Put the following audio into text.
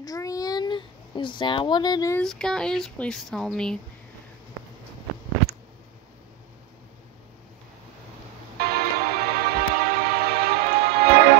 Adrian? Is that what it is, guys? Please tell me.